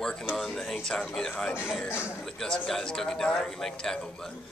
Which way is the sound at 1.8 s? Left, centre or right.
Left.